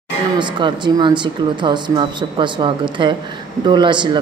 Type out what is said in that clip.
नमस्कार जी, Mansi cloth house में आप सबका स्वागत है। डोला सिल्क।